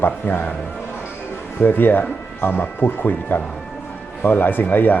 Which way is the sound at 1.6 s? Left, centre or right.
Left.